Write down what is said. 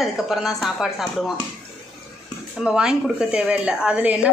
அதுக்கப்புறம் தான் சாப்பாடு சாப்பிடுவான். நம்ம வாங்கி கொடுக்க தேவையில்லை. அதில் என்ன.